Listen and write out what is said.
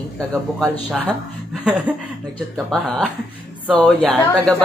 Taga-Bukal siya. Nag-chat ka pa ha? So, yan. Taga